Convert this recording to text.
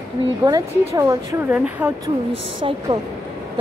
We're gonna teach our children how to recycle.